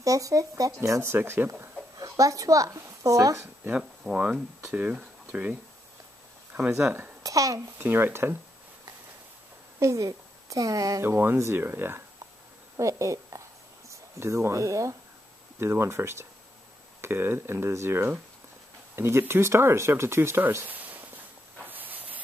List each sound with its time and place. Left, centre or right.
0.0 s speech: right
1.0 s speech: right
2.0 s speech: right
3.7 s speech: centre
7.2 s speech: right
7.8 s speech: right
9.8 s a woman's voice: right
11.0 s speech: right
12.7 s a woman's voice: right
15.6 s speech: right
21.6 s a sound: right